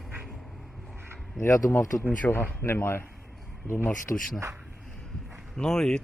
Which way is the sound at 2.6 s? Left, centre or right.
Left.